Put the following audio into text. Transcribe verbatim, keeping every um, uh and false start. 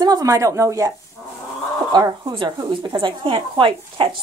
Some of them I don't know yet are whose are whose because I can't quite catch.